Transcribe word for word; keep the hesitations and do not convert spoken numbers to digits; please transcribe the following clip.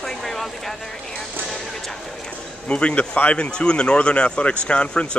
Playing very well together, and we're having a good job doing it. Moving to five and two in the Northern Athletics Conference.